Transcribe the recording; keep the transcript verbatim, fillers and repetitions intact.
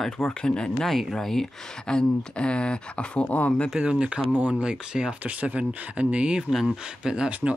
Working at night, right, and uh, I thought, oh, maybe they only come on like say after seven in the evening, but that's not.